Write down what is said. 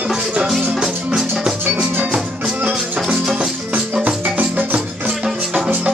(no speech)